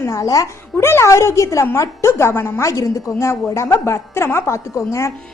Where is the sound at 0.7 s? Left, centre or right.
Left.